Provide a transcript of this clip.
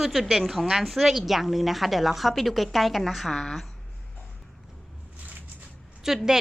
ดูจุดเด่นของงานเสื้ออีกอย่างหนึ่งนะคะ เดี๋ยวเราเข้าไปดูใกล้ๆกันนะคะ จุดเด่น